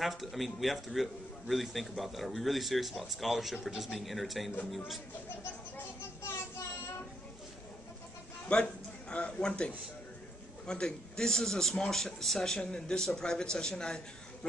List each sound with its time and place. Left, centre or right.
0.0 s a man's voice: centre
8.5 s a man's voice: left
10.7 s a man's voice: centre